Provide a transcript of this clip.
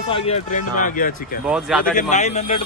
आ गया, ट्रेंड में आ गया चिकन। बहुत ज्यादा डिमांड। 900।